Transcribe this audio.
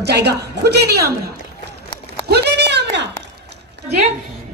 জায়গা খুঁজে নি আমরা, খুঁজে নি আমরা যে।